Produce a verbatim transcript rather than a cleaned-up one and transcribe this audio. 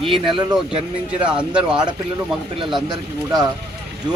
ఈ నెలలో జన్మించిన అందరూ ఆడపిల్లలు, మగపిల్లలందరికీ కూడా.